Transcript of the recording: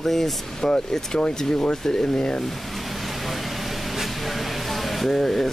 These, but it's going to be worth it in the end. There is.